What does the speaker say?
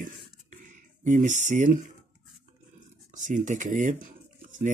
ميم السين، س تكعيب.